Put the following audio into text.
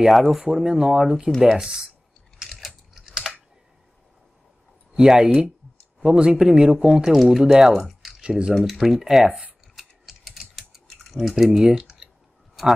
Variável for menor do que 10. E aí, vamos imprimir o conteúdo dela, utilizando printf. Vou imprimir a